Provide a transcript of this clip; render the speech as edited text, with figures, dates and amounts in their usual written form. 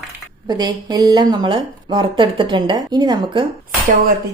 അപ്പോൾ ദേ എല്ലാം നമ്മൾ വറുത്തെടുത്തിട്ടുണ്ട്. ഇനി നമുക്ക് സ്റ്റൗ കത്തിച്ച്.